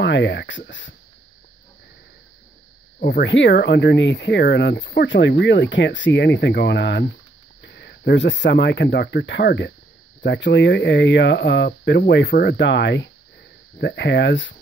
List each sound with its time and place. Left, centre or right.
0.0 s speech: left
3.0 s speech: left